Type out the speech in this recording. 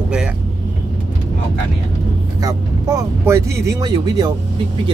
เลยอะ เอากันเนี่ย ครับเพราะปล่อยที่ทิ้งไว้อยู่พี่เดียวพี่กิ